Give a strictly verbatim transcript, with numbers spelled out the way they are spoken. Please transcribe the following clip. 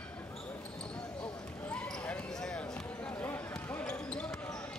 Oh, in his hands.